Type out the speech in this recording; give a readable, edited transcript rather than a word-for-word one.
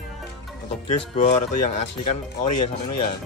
Untuk dashboard itu yang asli kan ori ya Samino ya.